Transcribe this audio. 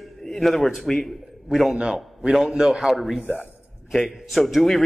In other words, we don't know. We don't know how to read that. Okay, so do we